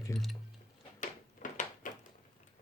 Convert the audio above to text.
Ekan.